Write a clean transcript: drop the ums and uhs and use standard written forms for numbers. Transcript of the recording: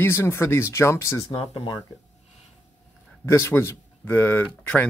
Reason for these jumps is not the market. This was the